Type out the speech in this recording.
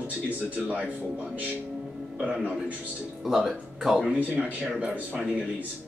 Is a delightful bunch, but I'm not interested. Love it. Cult. The only thing I care about is finding Elise.